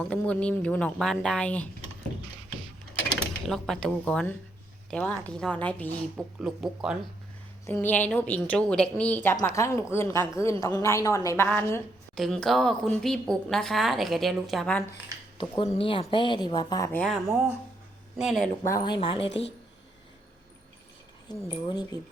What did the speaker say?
ทั้งหมดนี่มันอยู่นอกบ้านได้ไง ล็อกประตูก่อน แต่ว่าที่นอนให้พี่ปลุกลูกปลุกก่อน ถึงนี้ไอ้นุบอิงจูเด็กนี่จับมาครั้งลูกคืนกลางคืนต้องได้นอนในบ้าน ถึงก็คุณพี่ปลุกนะคะ แต่แกเดียวลูกจากบ้าน ทุกคนเนี่ยแป้ที่ว่าพาไปหาหมอ แน่เลยลูกเบาให้หมาเลยที่ เห็นดูนี่พี่